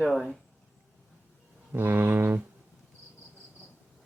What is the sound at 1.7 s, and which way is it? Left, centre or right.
Speech, right.